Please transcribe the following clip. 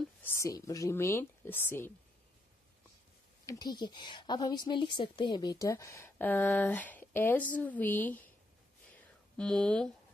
Same, remain same. ठीक है, अब हम इसमें लिख सकते हैं बेटा, as we move.